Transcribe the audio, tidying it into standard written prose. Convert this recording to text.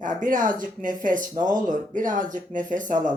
Ya birazcık nefes ne olur, birazcık nefes alalım.